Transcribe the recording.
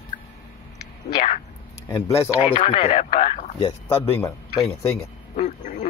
Yeah. And bless all those people. I do that, Appa. Yes, start doing, madam. செய்யுங்க, செய்யுங்க.